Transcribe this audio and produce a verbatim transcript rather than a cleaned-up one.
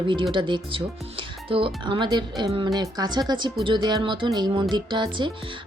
ভিডিওটা দেখছো। তো আমাদের মানে কাছাকাছি পুজো দেওয়ার মতন এই মন্দিরটা আছে।